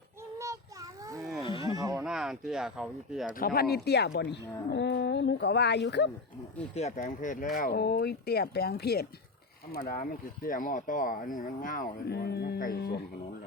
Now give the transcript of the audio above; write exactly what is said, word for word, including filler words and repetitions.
นี่ของเขาหน้าเตี้ยเขาอีเตี้ย เขาพันธุ์อีเตี้ยบ่นี่โอ้หนูก็ว่าอยู่คือ อีเตี้ยแปลงเพศแล้ว โอ้ยเตี้ยแปลงเพศ ธรรมดามันสิเตี้ยหม้อต้ออันนี้มันเง่าเลยมันใกล้สวมถนนแล้ว